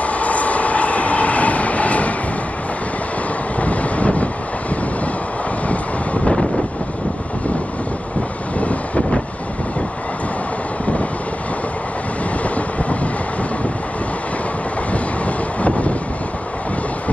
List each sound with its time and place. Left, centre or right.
0.0 s train: left
3.5 s wind noise: left
8.5 s vehicle: left
14.9 s vehicle: left